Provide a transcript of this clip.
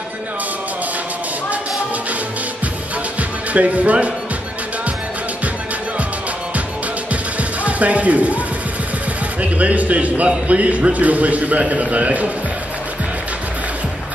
Face front. Thank you. Thank you, ladies. Stage left, please. Richie will place you back in the diagonal.